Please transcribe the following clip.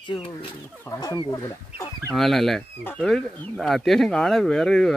Fashion കൂടുതലാണ്. ആണല്ലേ? ഒരു അത്യാവശ്യം കാണാൻ വേറൊരു.